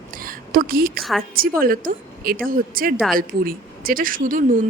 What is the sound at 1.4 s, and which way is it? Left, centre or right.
A woman's voice, right.